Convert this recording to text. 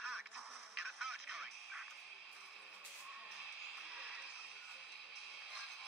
Hacked. Get a search going.